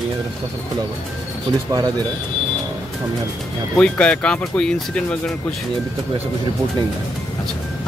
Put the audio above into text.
रास्ता सब खुला हुआ है, पुलिस पहरा दे रहा है। हम यहाँ कोई कहाँ पर कोई इंसिडेंट वगैरह कुछ नहीं, अभी तक वैसा कुछ रिपोर्ट नहीं है। अच्छा।